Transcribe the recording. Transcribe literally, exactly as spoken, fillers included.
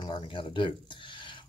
Learning how to do.